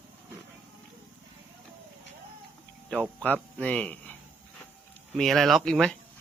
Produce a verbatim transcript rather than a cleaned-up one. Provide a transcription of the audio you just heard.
จบครับนี่ มีอะไรล็อกอีกไหม